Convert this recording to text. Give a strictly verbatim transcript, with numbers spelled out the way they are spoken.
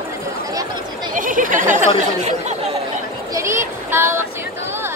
Tadi aku udah cerita ya. Sorry, sorry, sorry. Jadi uh, waktu itu.